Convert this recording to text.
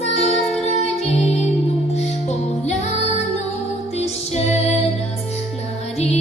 Вкраїну, поглянути ще раз на.